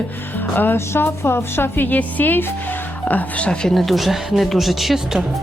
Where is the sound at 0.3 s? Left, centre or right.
Left.